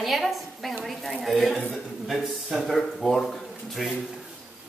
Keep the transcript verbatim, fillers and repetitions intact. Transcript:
Compañeras, venga ahorita, venga. Uh, in th- this center work three.